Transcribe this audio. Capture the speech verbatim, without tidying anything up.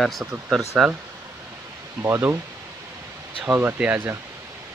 सतहत्तर साल भदौ छ गते आज।